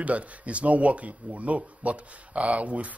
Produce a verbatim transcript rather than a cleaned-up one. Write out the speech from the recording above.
That it's not working, we'll know. But uh, we've